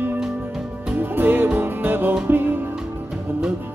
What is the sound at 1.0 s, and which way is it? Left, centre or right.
Music, right.